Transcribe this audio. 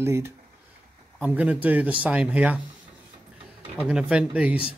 Lid. I'm going to do the same here. I'm going to vent these.